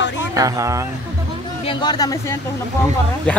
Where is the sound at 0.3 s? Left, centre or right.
Centre.